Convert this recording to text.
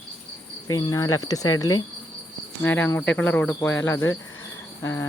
പിന്നെ ലെഫ്റ്റ് സൈഡിൽ നേരെ അങ്ങോട്ടേക്കുള്ള റോഡ് പോയാൽ അത്.